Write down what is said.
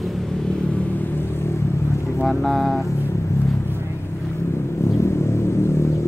Gimana?